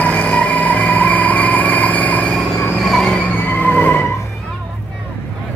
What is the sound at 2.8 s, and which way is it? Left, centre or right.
Vehicle, centre.